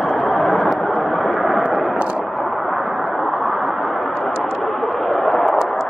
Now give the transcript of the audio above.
(no speech)